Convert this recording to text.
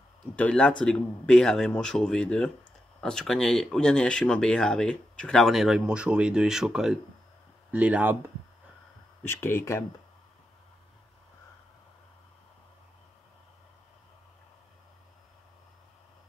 Itt, ahogy látszódik, BHV mosóvédő, az csak annyi, hogy ugyanilyen sima BHV, csak rá van írva, hogy mosóvédő, és sokkal lilább és kékebb.